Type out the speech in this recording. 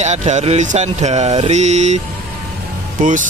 Ada rilisan dari bus.